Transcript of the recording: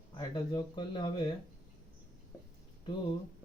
আর এটা যোগ করলে হবে 2।